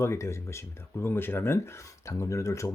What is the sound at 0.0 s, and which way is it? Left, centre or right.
Speech, left.